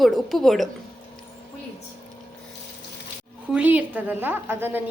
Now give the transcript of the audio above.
ಬೋಡು, ಉಪ್ಪು ಬೋಡು. ಹುಳಿ ಇರ್ತದಲ್ಲ, ಅದನ್ನು.